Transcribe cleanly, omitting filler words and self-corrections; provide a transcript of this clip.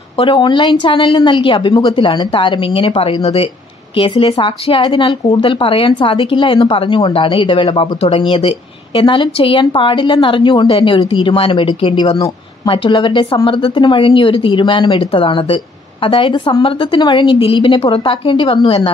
ഒരു ഓൺലൈൻ ചാനലിന് നൽകിയ അഭിമുഖത്തിലാണ് താരം ഇങ്ങനെ പറയുന്നത്. കേസിലെ സാക്ഷിയായതിനാൽ കൂടുതൽ പറയാൻ സാധിക്കില്ല എന്ന് പറഞ്ഞുകൊണ്ടാണ് ഇടവേള ബാബു തുടങ്ങിയത്. എന്നാലും ചെയ്യാൻ പാടില്ലെന്നറിഞ്ഞുകൊണ്ട് തന്നെ ഒരു തീരുമാനമെടുക്കേണ്ടി വന്നു. മറ്റുള്ളവരുടെ സമ്മർദ്ദത്തിന് വഴങ്ങി ഒരു തീരുമാനമെടുത്തതാണത്. അതായത് സമ്മർദ്ദത്തിന് വഴങ്ങി ദിലീപിനെ പുറത്താക്കേണ്ടി വന്നു എന്നാണ്.